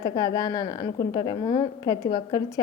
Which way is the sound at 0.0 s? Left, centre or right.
Centre.